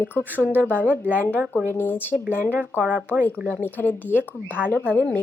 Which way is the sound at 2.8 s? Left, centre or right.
Right.